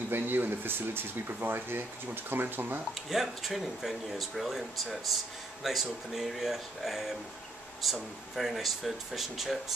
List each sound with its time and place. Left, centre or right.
0.1 s speech: right
2.9 s speech: centre